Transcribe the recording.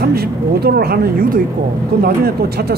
35도를 하는 이유도 있고, 그 나중에 또 차차.